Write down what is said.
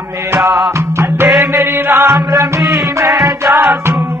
मेरा। ले मेरी राम रमी मैं जासू।